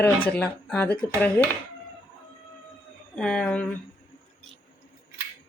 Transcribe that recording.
வச்சிடலாம். அதுக்கு பிறகு.